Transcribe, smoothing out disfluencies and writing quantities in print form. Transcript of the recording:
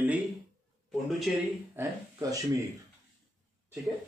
Delhi, Puducherry and Kashmir, ठीक है।